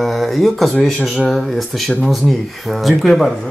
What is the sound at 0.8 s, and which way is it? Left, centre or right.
Speech, centre.